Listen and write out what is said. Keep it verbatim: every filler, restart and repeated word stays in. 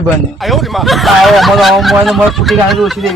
બને. આવો અમારો આવો મોય મોય ફૂટી ગાડી ડોશી.